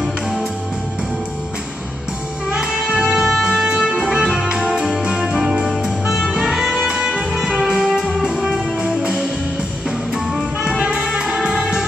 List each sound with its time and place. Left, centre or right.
0.0 s music: centre
2.5 s music: centre
10.8 s music: centre